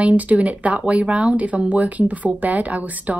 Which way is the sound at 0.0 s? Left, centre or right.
Right.